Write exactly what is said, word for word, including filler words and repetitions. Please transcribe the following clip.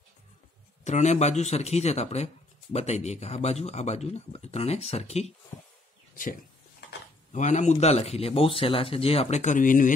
ત્રણેય બાજુ સરખી છે, તો આપણે બતાવી દઈએ કે આ બાજુ, આ બાજુ, આ બાજુ ત્રણેય સરખી છે. હવે આના મુદ્દા લખી લે, બહુ સહેલા છે, જે આપણે કર્યું એનું.